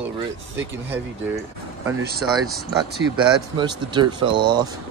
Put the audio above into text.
Over it, thick and heavy dirt. Undersides, not too bad. Most of the dirt fell off.